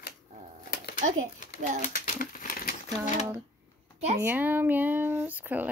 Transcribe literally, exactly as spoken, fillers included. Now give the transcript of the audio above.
Uh, okay, well. It's called Guess? Meow Meow's Collection.